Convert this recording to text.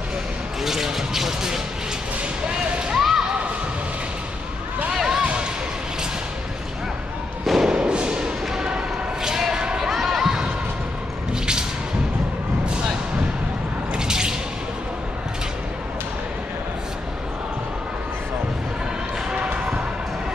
Reader and push it.